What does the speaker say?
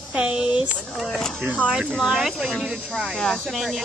Face or heart mark. Many.